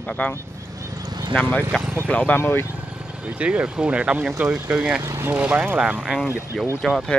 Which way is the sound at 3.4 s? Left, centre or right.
Centre.